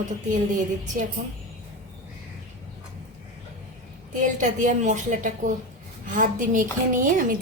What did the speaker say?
মতো তেল দিয়ে দিচ্ছি। এখন তেলটা দিয়ে আমি মশলাটা হাত দিয়ে মেখে নিয়ে আমি।